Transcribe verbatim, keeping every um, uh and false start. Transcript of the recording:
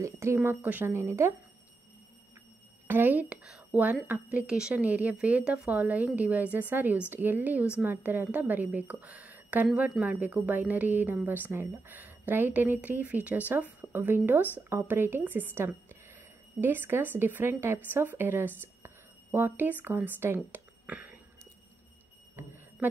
Three mark question ಏನಿದೆ, write one application area where the following devices are used. ಎಲ್ಲಿ use ಮಾಡ್ತಾರೆ ಅಂತ ಬರೀಬೇಕು. Convert ಮಾಡಬೇಕು binary ನಂಬರ್ಸ್ನ ಎಲ್ಲ. Write any three features of Windows operating system. Discuss different types of errors. What is constant?